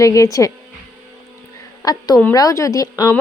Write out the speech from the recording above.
লেগেছে। আর তোমরাও যদি আমার।